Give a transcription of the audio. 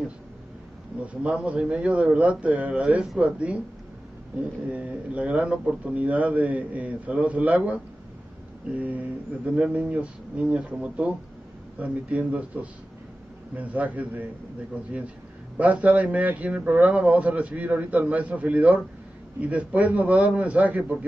Nos sumamos, Aimé, yo de verdad te agradezco a ti la gran oportunidad de Salvemos el Agua, de tener niños, niñas como tú, transmitiendo estos mensajes de conciencia. Va a estar Aimé aquí en el programa, vamos a recibir ahorita al maestro Filidor y después nos va a dar un mensaje porque